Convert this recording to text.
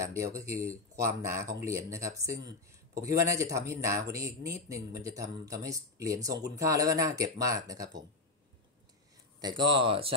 อย่างเดียวก็คือความหนาของเหรียญนะครับ ซึ่งผมคิดว่าน่าจะทำให้หนากว่านี้อีกนิดนึงมันจะทำให้เหรียญทรงคุณค่าแล้วก็น่าเก็บมากนะครับผม แต่ก็